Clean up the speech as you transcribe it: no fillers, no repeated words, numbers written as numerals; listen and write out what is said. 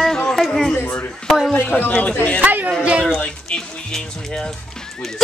Oh, I almost closed the window. How you doing? Like 8 Wii games we have.